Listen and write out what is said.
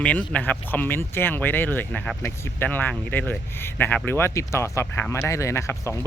เมนต์นะครับคอมเมนต์แจ้งไว้ได้เลยนะครับในคลิปด้านล่างนี้ได้เลยนะครับหรือว่าติดต่อสอบถามมาได้เลยนะครับ2